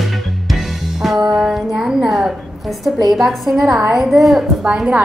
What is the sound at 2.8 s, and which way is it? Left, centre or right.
A woman's voice, centre.